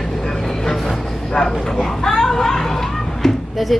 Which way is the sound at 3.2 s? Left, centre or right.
Centre.